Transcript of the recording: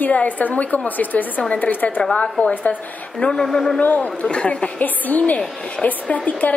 Estás muy como si estuvieses en una entrevista de trabajo, estás... No, no, no, no, no, es cine, es platicar.